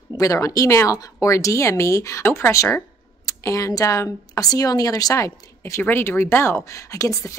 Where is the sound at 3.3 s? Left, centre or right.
Left.